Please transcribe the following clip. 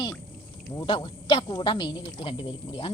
കൂട ഒറ്റ കൂട മീൻ കിട്ടി രണ്ടുപേരും കൂടി.